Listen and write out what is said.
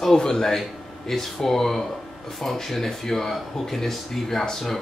Overlay is for a function if you're hooking this DVRServer